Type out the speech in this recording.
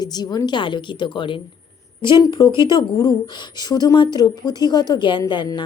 জীবনকে আলোকিত করেন। একজন প্রকৃত গুরু শুধুমাত্র পুঁথিগত জ্ঞান দেন না।